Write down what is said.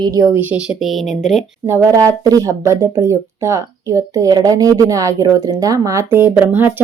Video ವಿಶೇಷತೆ ಏನೆಂದರೆ, ನವರಾತ್ರಿ ಹಬ್ಬದ ಪ್ರಯುಕ್ತ ಇವತ್ತು ಎರಡನೇ ದಿನ ಆಗಿರೋದ್ರಿಂದ ಮಾತೆ.